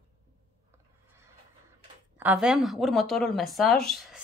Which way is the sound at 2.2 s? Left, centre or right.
Centre.